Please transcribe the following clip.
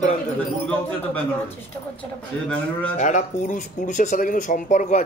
একটা গুরগাঁওতে, একটা ব্যাঙ্গালোরে। চেষ্টা করছে। এই ব্যাঙ্গালোরে আছে। একটা পুরুষের সাথে কিন্তু সম্পর্ক আছে।